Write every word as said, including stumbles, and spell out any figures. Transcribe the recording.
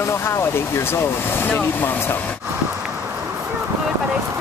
Don't know how at eight years old. They need mom's help. I feel good, but I